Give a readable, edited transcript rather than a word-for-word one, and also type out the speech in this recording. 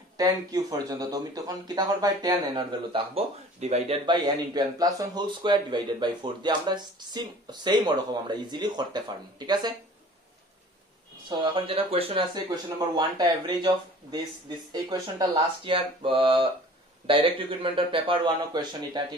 10 cube পর্যন্ত। তুমি তখন কিতা করবাই? 10 n এর ভ্যালু থাকবো, divided by n into n plus 1 whole square divided by 4 দিয়ে আমরা সেম ওরকম আমরা ইজিলি করতে পারবো, ঠিক আছে? সো এখন যেটা কোয়েশ্চেন আছে, question number 1টা, average of this, এই কোয়েশ্চেনটা last year direct রিক্রুটমেন্টের paper 1 question এটা, ঠিক।